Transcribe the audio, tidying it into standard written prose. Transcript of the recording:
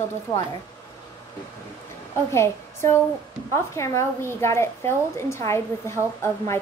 Filled with water. Okay, so off camera, we got it filled and tied with the help of my